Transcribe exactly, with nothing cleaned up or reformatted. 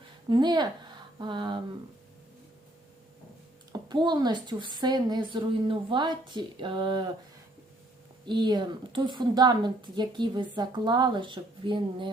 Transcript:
Не а, повністю все не зруйнувати, е, і той фундамент, який ви заклали, щоб він не.